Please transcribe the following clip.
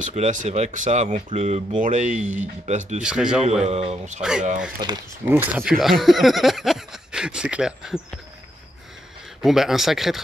Parce que là, c'est vrai que ça, avant que le bourrelet il passe dessus, Il se résorbe, ouais. On sera déjà tous morts. Nous, on sera plus là. C'est clair. Bon, bah, un sacré travail.